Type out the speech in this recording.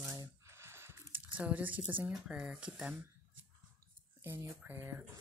So just keep us in your prayer. Keep them in your prayer.